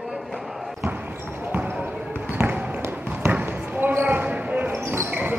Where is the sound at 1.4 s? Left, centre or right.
Right.